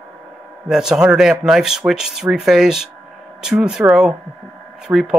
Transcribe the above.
That's a 100 amp knife switch, 3-phase, 2-throw, 3-pole.